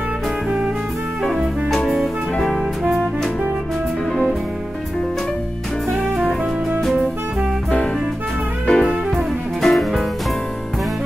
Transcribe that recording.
(no speech)